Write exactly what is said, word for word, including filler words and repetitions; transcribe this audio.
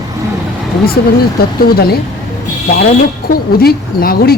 অভিষেক ব্যানার্জির তত্ত্বাবধানে বারো লক্ষ অধিক নাগরিক।